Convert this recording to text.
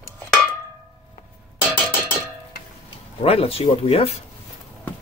Alright, let's see what we have.